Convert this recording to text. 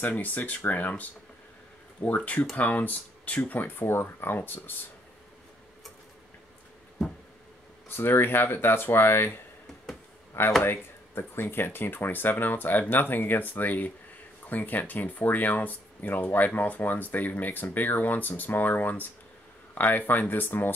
76 grams, or 2 pounds, 2.4 ounces. So there you have it. That's why I like the Klean Kanteen 27 ounce. I have nothing against the Klean Kanteen 40 ounce, you know, wide mouth ones. They even make some bigger ones, some smaller ones. I find this the most